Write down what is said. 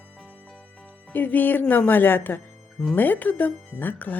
Вірно, малята, методом накладання.